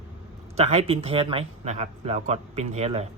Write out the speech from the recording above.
จะให้ print test ไหมนะครับ เรากด print test เลย